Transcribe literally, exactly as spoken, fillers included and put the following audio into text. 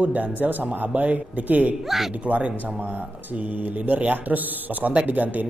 Danzel sama Abai di-kick, di, dikeluarin sama si leader ya. Terus lost contact digantiin.